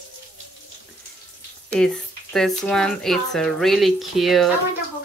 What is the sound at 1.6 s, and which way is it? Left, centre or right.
Speech, centre.